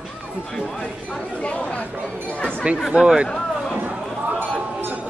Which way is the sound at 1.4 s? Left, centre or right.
Left.